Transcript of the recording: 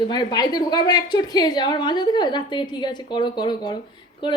মানে বাড়িতে ঢোকার পর এক চোট খেয়েছে, আমার মাঝে খাবে তার থেকে ঠিক আছে করো করো করো করে।